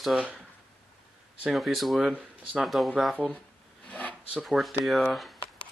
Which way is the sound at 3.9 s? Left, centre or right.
Left.